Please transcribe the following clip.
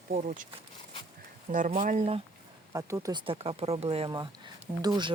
Поруч нормально, а тут ось така проблема. Дуже.